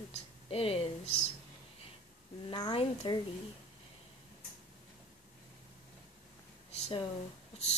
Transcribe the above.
It is 9:30. So let's